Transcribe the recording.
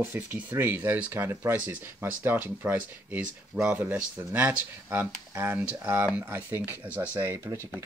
53, those kind of prices. My starting price is rather less than that, and I think, as I say, politically